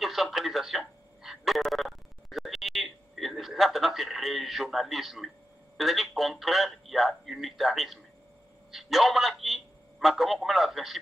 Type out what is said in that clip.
Décentralisation ezali, eza tendance régionalisme, ezali contraire ya unitarisme. Yango omonaki makambo komela 26.